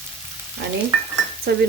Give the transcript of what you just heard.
आणि चवी.